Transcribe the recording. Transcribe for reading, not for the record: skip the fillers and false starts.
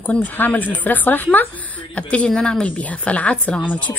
أكون مش هعمل في الفراخ ولحمه ابتدي ان أنا اعمل بيها. فالعدس لو عملتيه.